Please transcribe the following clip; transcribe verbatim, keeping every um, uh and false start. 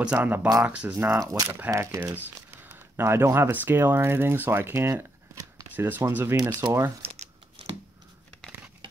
What's on the box is not what the pack is. Now, I don't have a scale or anything, so I can't. See, this one's a Venusaur.